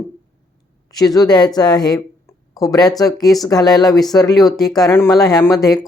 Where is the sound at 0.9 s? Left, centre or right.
Centre.